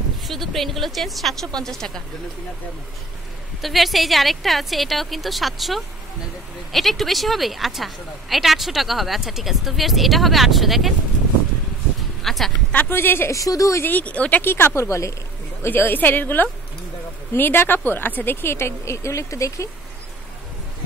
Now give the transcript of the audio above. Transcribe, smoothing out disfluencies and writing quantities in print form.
শুধু প্রিন্টগুলো চেঞ্জ, 750 টাকা। তো ভিউয়ার্স এই যে আরেকটা আছে, এটাও কিন্তু 700, এটা একটু বেশি হবে। আচ্ছা এটা 800 টাকা হবে। আচ্ছা ঠিক আছে। তো ভিউয়ার্স এটা হবে 800, দেখেন। আচ্ছা তারপরে যে শুধু ওই যে ওইটা কি কাপড় বলে, ওই যে ওই সাইডের গুলো নিদা কাপড়। আচ্ছা দেখি এটা, এগুলো একটু দেখি।